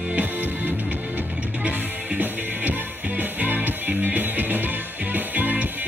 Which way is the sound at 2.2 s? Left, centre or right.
Right.